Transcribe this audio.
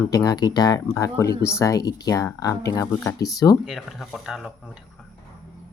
টেঙাকেইটাৰ বাকলি গুচাই এতিয়া আম টেঙাবোৰ কাটিছোঁ। এইডোখৰ কটা অলপ মই দেখুৱাওঁ।